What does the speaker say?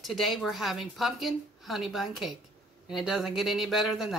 Today we're having pumpkin honey bun cake, and it doesn't get any better than that.